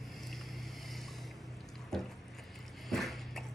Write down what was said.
(no speech)